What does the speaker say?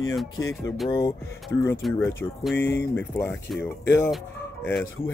Kicks, the bro, 313 Retro Queen, McFly KOF, as who.